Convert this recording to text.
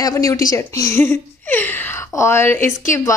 Have a new T-shirt. और इसके बाद।